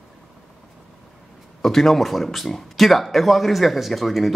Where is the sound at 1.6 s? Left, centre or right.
Centre.